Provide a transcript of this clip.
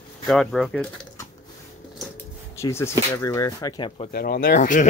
God broke it. Jesus is everywhere. I can't put that on there.